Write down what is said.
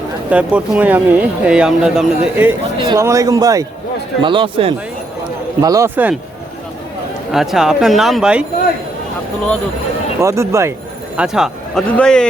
তাই প্রথমে আমি এই আমরা দাম যে এই আসসালামু আলাইকুম ভাই, ভালো আছেন? ভালো আছেন? আচ্ছা, আপনার নাম ভাই? আব্দুল ওয়াদুদ। অদূত ভাই। আচ্ছা অদূত ভাই,